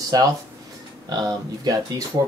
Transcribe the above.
South. You've got these four.